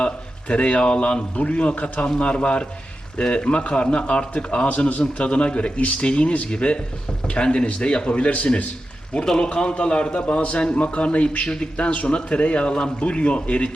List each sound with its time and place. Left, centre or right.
0.0 s a man's voice: left
2.1 s a man's voice: left
8.1 s speech: left
9.4 s a man's voice: left